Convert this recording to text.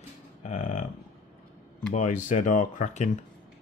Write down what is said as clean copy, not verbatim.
By ZR Kraken.